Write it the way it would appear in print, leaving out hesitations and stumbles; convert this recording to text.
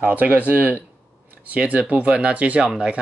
好，这个是鞋子的部分。那接下来我们来看。